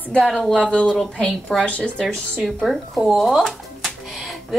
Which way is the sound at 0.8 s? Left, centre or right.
Centre.